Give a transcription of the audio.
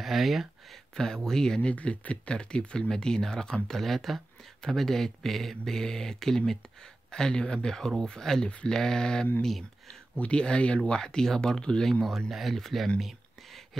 آية، وهي نزلت في الترتيب في المدينة رقم 3، فبدأت بكلمة ألف، بحروف ألف لام ميم، ودي آية لوحديها برضو زي ما قلنا ألف لام ميم.